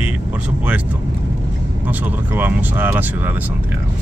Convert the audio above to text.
Y por supuesto, nosotros que vamos a la ciudad de Santiago.